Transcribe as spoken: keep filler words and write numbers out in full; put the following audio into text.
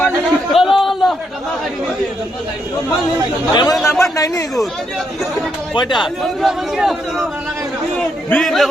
এমন নাম্বার নাই নি এগুলো? কয়টা? বীর।